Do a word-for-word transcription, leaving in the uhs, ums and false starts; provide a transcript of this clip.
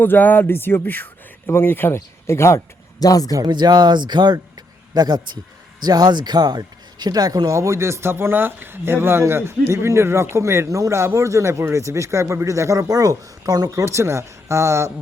সোজা DC office এবং এখানে এই ঘাট, জাহাজ ঘাট। আমি জাহাজ ঘাট দেখাচ্ছি, জাহাজ ঘাট সেটা এখন অবৈধ স্থাপনা এবং বিভিন্ন রকমের নোংরা আবর্জনায় পড়ে রয়েছে। বেশ কয়েকবার ভিডিও দেখানোর পরও টর্নক লড়ছে না। আহ,